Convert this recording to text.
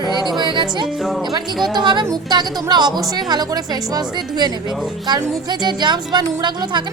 Ready হয়ে গেছে। এবার কি করতে হবে, মুখটা আগে তোমরা অবশ্যই ভালো করে ফেস ওয়াশ দিয়ে ধুয়ে নেবে, কারণ মুখে যে জার্মস বা নোংরাগুলো থাকে।